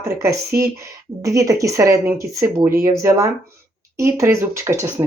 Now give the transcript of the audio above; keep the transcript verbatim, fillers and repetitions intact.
Паприка, сіль, дві такі середненькі цибулі я взяла і три зубчика чеснику.